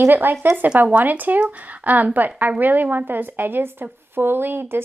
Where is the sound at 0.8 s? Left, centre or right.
Right.